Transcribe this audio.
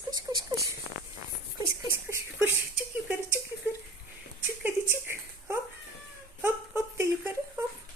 Koş koş koş. Koş koş koş koş. Çık yukarı, çık yukarı. Çık hadi çık. Hop. Hop hop de yukarı hop.